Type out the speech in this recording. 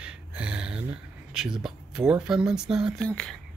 And she's about 4 or 5 months now, I think.